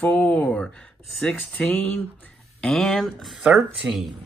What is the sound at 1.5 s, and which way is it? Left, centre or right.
Speech, left.